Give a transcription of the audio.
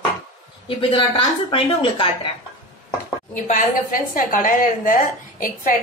இப்போ இதை நான் ட்ரான்ஸ்ஃபர் பண்ணிட்டு உங்களுக்கு காட்டுறேன். இங்க பாருங்க ஃப்ரெண்ட்ஸ், நான் கடாயில இருந்த எக் ஃப்ரைட்.